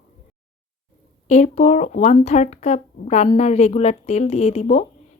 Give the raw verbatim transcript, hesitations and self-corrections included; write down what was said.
এরপর one third cup রান্নার regular তেল দিয়ে দিব।